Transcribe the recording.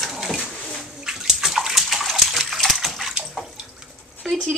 Wait,